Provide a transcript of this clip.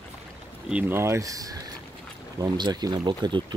E nós vamos aqui na boca do túnel.